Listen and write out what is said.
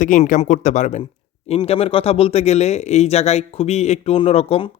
থেকে ইনকাম করতে পারবেন। ইনকামের কথা বলতে গেলে এই জায়গায় খুবই একটু অন্যরকম।